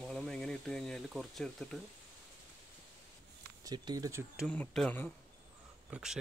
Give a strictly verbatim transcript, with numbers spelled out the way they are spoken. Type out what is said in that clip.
വളം എങ്ങനെ ഇട്ട് കഴിഞ്ഞാൽ കുറച്ചെടുത്തിട്ട് ചെട്ടിയുടെ ചുറ്റും മുട്ടാണ്. പക്ഷേ.